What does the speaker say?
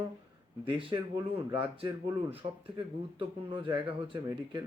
দেশের বলুন, রাজ্যের বলুন, সব থেকে গুরুত্বপূর্ণ জায়গা হচ্ছে মেডিকেল।